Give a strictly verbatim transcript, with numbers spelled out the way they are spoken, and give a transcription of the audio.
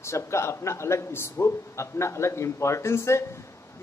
सबका अपना अलग स्कोप, अपना अलग इम्पोर्टेंस है।